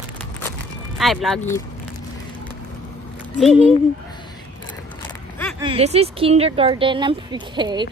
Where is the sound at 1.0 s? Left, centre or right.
Centre.